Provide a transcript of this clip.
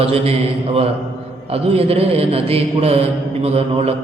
ಬಾಜುನೇ ಅವ. ಅದು ಎದುರೇ ನದಿ ಕೂಡ ನಿಮಗ ನೋಡ್ಲಕ್.